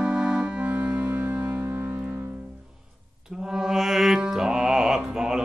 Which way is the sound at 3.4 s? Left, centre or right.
Centre.